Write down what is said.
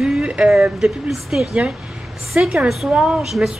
Vu de publicité, rien. C'est qu'un soir, je me suis